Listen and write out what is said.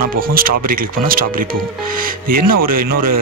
போகும், strawberry click பண்ணால் strawberry போகும். என்ன ஒரு இன்னொரு